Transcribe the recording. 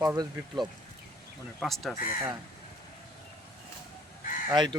পারভেজ বিপ্লব। মানে পাঁচটা আছে। হ্যাঁ। এই।